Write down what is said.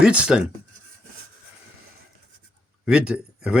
Відстань від